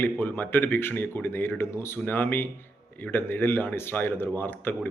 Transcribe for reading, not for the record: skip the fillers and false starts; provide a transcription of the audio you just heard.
ഇപ്പോൾ മറ്റൊരു ഭീഷണിയെ കൂടി നേരിടുന്നു. സുനാമിയുടെ നിഴലിലാണ് ഇസ്രായേൽ എന്നൊരു വാർത്ത കൂടി.